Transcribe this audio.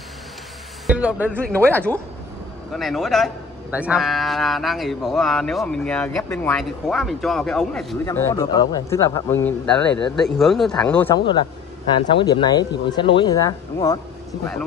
Đấy, nối là chú? Con này nối đấy. Tại sao? Mà đang thì bảo nếu mà mình ghép bên ngoài thì khó, mình cho vào cái ống này thử xem nó có được không. Ống này, tức là mình đã để định hướng nó thẳng thôi, xong rồi là hàn xong cái điểm này thì mình sẽ lối này ra. Đúng rồi. Lại.